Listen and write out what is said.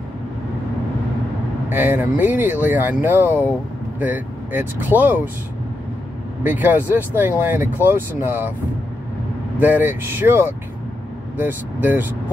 And immediately I know that it's close because this thing landed close enough that it shook this.